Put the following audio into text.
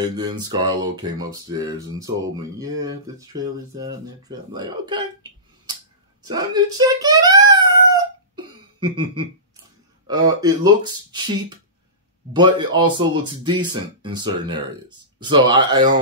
And then Scarlo came upstairs and told me, yeah, the trailer's out and that trailer. I'm like, okay, time to check it out. It looks cheap, but it also looks decent in certain areas. So I